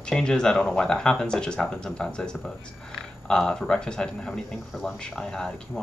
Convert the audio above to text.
Changes. I don't know why that happens. It just happens sometimes, I suppose. For breakfast, I didn't have anything. For lunch, I had quinoa.